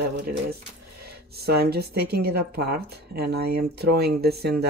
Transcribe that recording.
That what it is. So I'm just taking it apart and I am throwing this in the